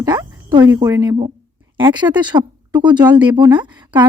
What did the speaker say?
তৈরি করে নেব। একসাথে সবটুকু জল দেব না, কারণ।